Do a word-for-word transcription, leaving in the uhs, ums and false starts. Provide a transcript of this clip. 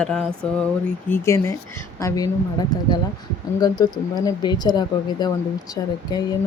So ಅವ್ರಿಗೆ ಹೀಗೇನೆ, ನಾವೇನು ಮಾಡೋಕ್ಕಾಗಲ್ಲ. ನನಗಂತೂ ತುಂಬಾ ಬೇಜಾರಾಗೋಗಿದೆ ಒಂದು ವಿಚಾರಕ್ಕೆ. ಏನು.